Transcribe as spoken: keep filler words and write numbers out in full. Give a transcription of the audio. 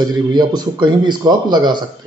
Surgery हुई, आप उसको कहीं भी इसको आप लगा सकते हैं।